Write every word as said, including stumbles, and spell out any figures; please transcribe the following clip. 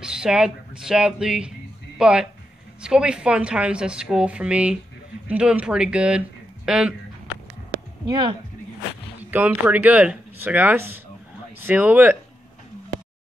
Sad, sadly, but it's gonna be fun times at school for me. I'm doing pretty good, and yeah, going pretty good. So guys, see you in a little bit.